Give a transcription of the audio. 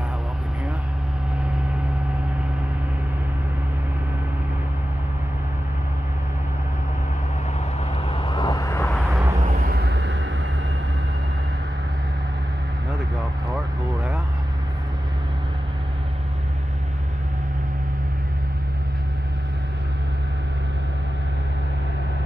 Guy walking here. Another golf cart pulled out.